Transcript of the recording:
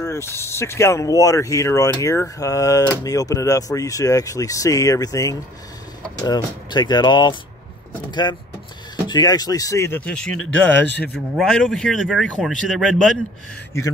6-gallon water heater on here. Let me open it up for you so you actually see everything. Take that off. Okay. So you can actually see that this unit does, if you're right over here in the very corner, see that red button? You can